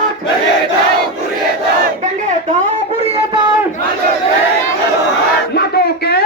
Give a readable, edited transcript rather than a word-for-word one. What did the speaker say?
ভেঙে দাও, ঘুরিয়ে দাও, মাদকে।